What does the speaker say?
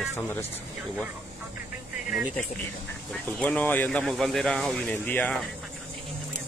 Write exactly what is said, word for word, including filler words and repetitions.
Estándar esto, igual. Bonita estética. Pero pues bueno, ahí andamos, bandera, hoy en el día.